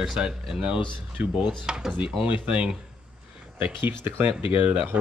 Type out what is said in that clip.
Side, and those two bolts is the only thing that keeps the clamp together that holds.